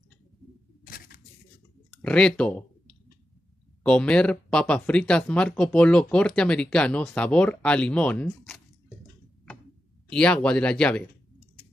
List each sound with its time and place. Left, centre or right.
0.8 s a sound: left
2.0 s speech: centre
10.0 s speech: centre